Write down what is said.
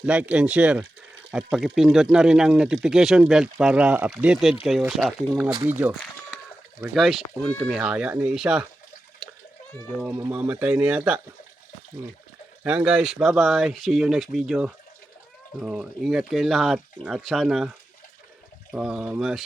Like and share. At pakipindot na rin ang notification bell para updated kayo sa aking mga video. Okay guys, tumihaya na isa. Medyo mamamatay na yata. Ayan guys, bye bye. See you next video. Oh, ingat kayong lahat at sana mas